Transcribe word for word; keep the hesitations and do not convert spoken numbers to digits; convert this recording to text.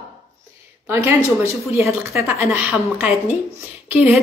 Donc هانتوما شوفوا لي هاد القطيطه، أنا حمقاتني. كاين هاد.